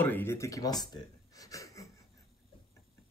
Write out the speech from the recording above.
入れてきますって。